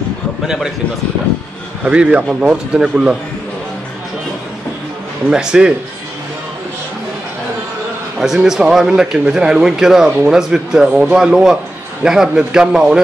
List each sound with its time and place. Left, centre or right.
1.9 s speech: centre
5.3 s speech: centre
8.2 s speech: centre
10.0 s speech: centre
10.3 s speech: centre